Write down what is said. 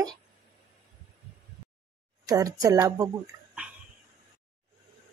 तर चला बघू.